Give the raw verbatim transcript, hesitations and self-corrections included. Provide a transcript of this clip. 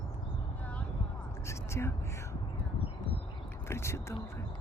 Життя причудове.